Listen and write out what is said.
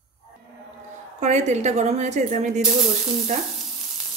কড়াইয়ে তেলটা গরম হয়েছে, এতে আমি দিয়ে দেবো রসুনটা।